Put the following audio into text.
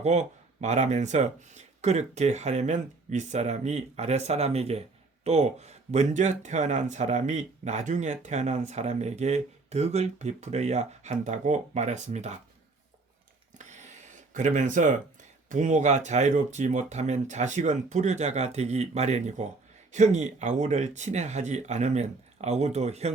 말하면서 그렇게 하려면 윗사람이 아랫사람에게 또 먼저 태어난 사람이 나중에 태어난 사람에게 덕을 베풀어야 한다고 말했습니다. 그러면서 부모가 자애롭지 못하면 자식은 불효자가 되기 마련이고 형이 아우를 친애하지 않으면 아우도 형.